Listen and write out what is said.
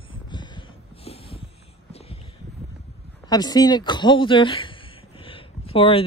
I've seen it colder for